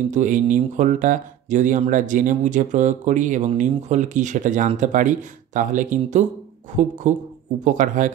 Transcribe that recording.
কিন্তু এই নিমখোলটা যদি আমরা জেনে বুঝে প্রয়োগ করি এবং নিমখোল কী সেটা জানতে পারি, তাহলে কিন্তু খুব খুব উপকার হয়।